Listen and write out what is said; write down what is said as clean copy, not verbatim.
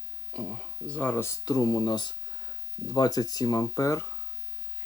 О, зараз струм у нас 27 ампер.